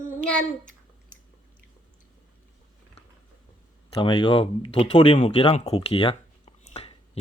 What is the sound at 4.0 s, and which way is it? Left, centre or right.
Speech, left.